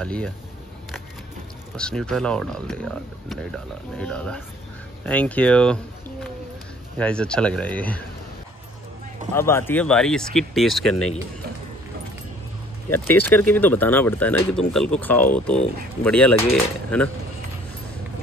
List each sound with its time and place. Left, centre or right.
0.0 s speech: centre
1.8 s speech: centre
7.0 s speech: centre
9.3 s speech: centre
12.9 s speech: left
13.5 s speech: centre